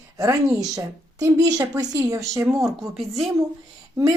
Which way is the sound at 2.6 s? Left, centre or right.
Centre.